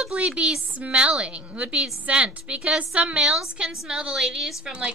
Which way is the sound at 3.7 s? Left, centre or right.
Centre.